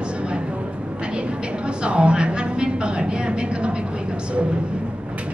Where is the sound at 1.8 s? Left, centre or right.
Right.